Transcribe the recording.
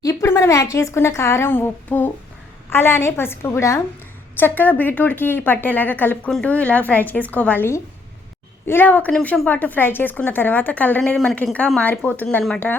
ఇప్పుడు మనం యాడ్ చేసుకున్న కారం, ఉప్పు, అలానే పసుపు కూడా చక్కగా బీట్రూట్కి పట్టేలాగా కలుపుకుంటూ ఇలా ఫ్రై చేసుకోవాలి. ఇలా ఒక నిమిషం పాటు ఫ్రై చేసుకున్న తర్వాత కలర్ అనేది మనకి ఇంకా మారిపోతుంది అనమాట.